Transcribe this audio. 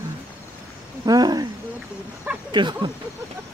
เฮ้ย